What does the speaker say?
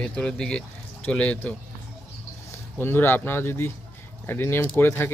ভেতরের দিকে চলে যেত। বন্ধুরা, আপনারা যদি অ্যাডেনিয়াম করে থাকেন।